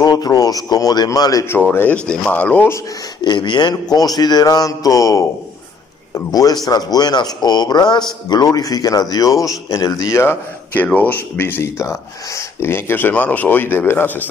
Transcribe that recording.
Vosotros como de malhechores, de malos, y bien considerando vuestras buenas obras, glorifiquen a Dios en el día que los visita. Y bien, que hermanos, hoy de veras.